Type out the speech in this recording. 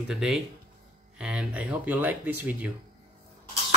Today, and I hope you like this video.